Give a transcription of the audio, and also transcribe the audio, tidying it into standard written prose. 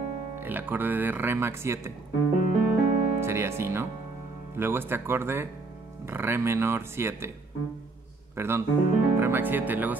El acorde de Re max 7. Sería así, ¿no? Luego este acorde Re menor 7. Perdón, Re max 7, luego.